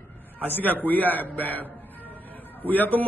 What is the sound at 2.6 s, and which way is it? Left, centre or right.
Speech, left.